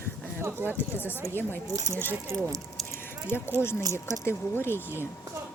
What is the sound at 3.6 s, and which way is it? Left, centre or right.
Speech, left.